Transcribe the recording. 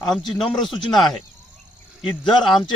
आमची नम्र सूचना आहे की जर आमचे